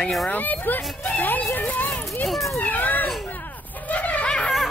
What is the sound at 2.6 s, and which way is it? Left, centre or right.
Speech, left.